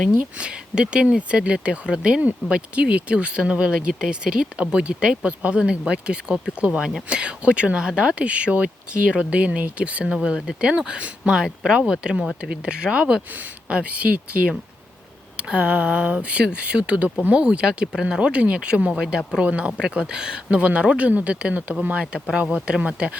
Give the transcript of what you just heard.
Дитини. Це для тих родин, батьків, які усиновили дітей-сиріт або дітей, позбавлених батьківського піклування. Хочу нагадати, що ті родини, які всиновили дитину, мають право отримувати від держави всю ту допомогу, як і при народженні. Якщо мова йде про, наприклад, новонароджену дитину, то ви маєте право отримати